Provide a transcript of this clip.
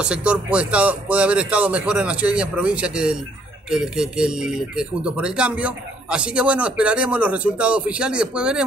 Sector puede haber estado mejor en Nación y en provincia que Juntos por el Cambio. Así que bueno, esperaremos los resultados oficiales y después veremos.